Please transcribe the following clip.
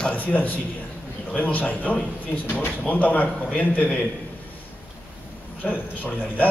Parecida en Siria. Y lo vemos ahí, ¿no? Y, en fin, se monta una corriente de, no sé, de solidaridad.